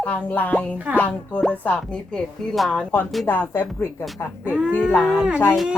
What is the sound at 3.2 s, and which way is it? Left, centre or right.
Speech, left.